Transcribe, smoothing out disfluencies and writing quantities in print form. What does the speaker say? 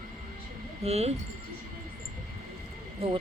หืม หนู